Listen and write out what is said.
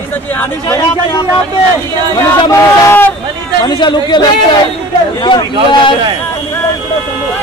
Manisha, Manisha, Manisha, look your left side.